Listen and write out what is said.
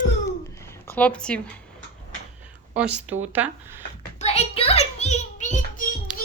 Хлопців ось тут.